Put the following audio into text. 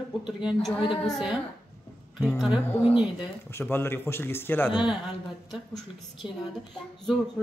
O'tirgan joyida bo'lsa ham qiyqirib o'ynaydi. O'sha bolalarga qo'shilgisi keladi. Ha, albatta qo'shilgisi keladi. Zo'r.